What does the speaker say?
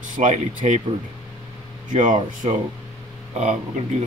slightly tapered jar. So we're going to do the